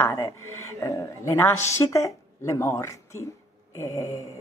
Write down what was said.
Le nascite, le morti.